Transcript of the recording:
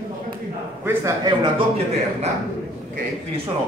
Questa è una doppia terna, ok? Quindi sono